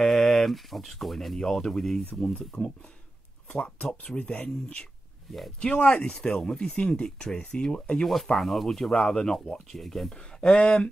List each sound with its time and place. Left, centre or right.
0.0 s speech: centre
2.3 s speech: left
4.2 s speech: left
5.6 s speech: left
6.7 s speech: left
7.2 s speech: centre
8.0 s speech: centre
10.5 s speech: left